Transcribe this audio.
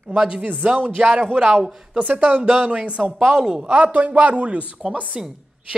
Uma divisão de área rural. Então você está andando em São Paulo, ah, tô em Guarulhos. Como assim?